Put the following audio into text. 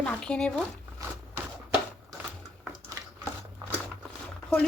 মাখিয়ে নেব। হলুদ।